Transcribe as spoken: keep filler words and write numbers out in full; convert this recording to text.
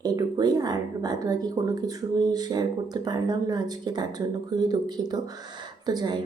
এটুকুই, আর বাদবাকি কোনো কিছু আমি শেয়ার করতে পারলাম না আজকে, তার জন্য খুবই দুঃখিত। তো যাই।